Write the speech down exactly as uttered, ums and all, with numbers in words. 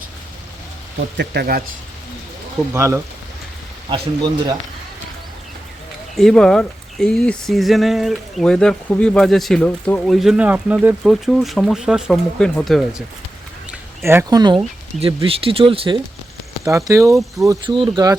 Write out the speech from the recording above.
প্রত্যেকটা গাছ খুব ভালো। আসুন বন্ধুরা। এবার এই সিজনের ওয়েদার খুবই বাজে ছিল, তো ওই জন্য আপনাদের প্রচুর সমস্যার সম্মুখীন হতে হয়েছে। এখনও যে বৃষ্টি চলছে তাতেও প্রচুর গাছ।